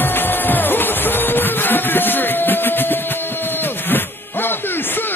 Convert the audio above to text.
Yo.